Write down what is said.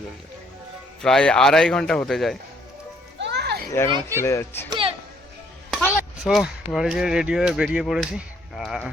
প্রায় 2.5 ঘন্টা হতে যায়, এখন খেলে যাচ্ছে। তো বাড়ি যেয়ে রেডি হয়ে বেরিয়ে পড়েছি।